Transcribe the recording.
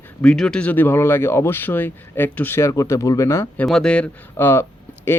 ভিডিওটি যদি ভালো লাগে অবশ্যই একটু শেয়ার করতে ভুলবে না। আমাদের।